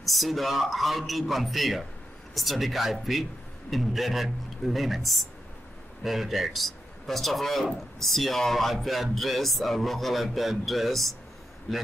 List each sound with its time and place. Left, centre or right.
0.0 s speech: centre